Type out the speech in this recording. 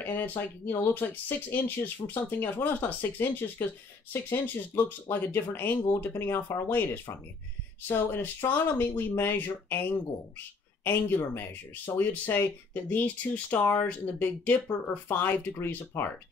And it's like, you know, looks like 6 inches from something else. Well, no, it's not 6 inches, because 6 inches looks like a different angle depending how far away it is from you. So in astronomy, we measure angles, angular measures. So we would say that these two stars in the Big Dipper are 5 degrees apart.